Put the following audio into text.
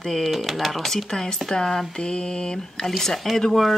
De la rosita esta de Alyssa Edwards.